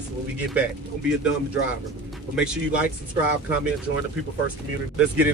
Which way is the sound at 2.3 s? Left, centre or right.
Centre.